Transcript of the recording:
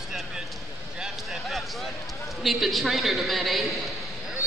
Need the trainer to mat 8.